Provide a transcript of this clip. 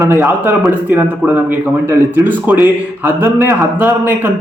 ಯಾವ ತರ ಬಳಸ್ತೀರಾ ಅಂತ ಕೂಡ ನಮಗೆ ಕಮೆಂಟ್ ಅಲ್ಲಿ ತಿಳಿಸ್ಕೊಡಿ. 16ನೇ ಕಂತು.